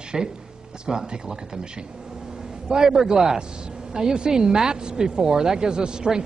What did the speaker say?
Shape. Let's go out and take a look at the machine. Fiberglass. Now you've seen mats before. That gives us strength.